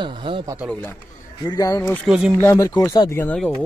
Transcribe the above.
Ha, patologlar. Yurganini o'z ko'zing bilan bir ko'rsat deganlarga.